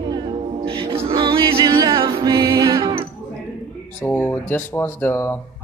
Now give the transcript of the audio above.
As long as you love me. So this was the